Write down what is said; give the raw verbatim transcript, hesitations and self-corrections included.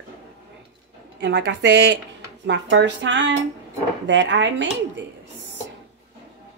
And like I said, it's my first time that I made this.